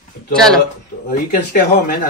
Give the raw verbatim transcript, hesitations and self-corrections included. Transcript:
ચાલો. You can stay home.